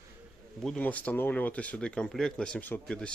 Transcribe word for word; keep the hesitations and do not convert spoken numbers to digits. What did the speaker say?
Будемо встановлювати сюди комплект на сімсот п'ятдесят.